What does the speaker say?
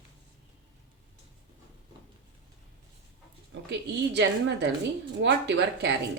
Okay, ಈ ಜನ್ಮದಲ್ಲಿ what you are carrying.